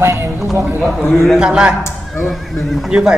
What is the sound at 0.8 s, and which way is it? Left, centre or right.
Speech, centre.